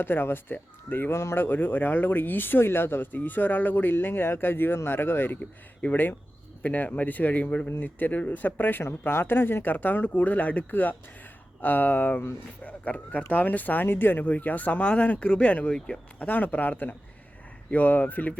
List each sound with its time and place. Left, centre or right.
0.0 s speech: left
1.1 s speech: left
1.5 s speech: left
3.1 s speech: left
8.8 s speech: left
13.8 s speech: left
14.3 s speech: left